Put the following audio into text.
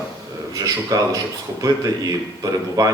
Вже шукали, щоб схопити, і перебування.